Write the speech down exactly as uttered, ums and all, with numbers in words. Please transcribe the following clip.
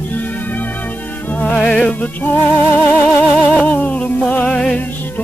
I've told my